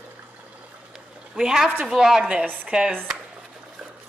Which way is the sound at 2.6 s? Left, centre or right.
Centre.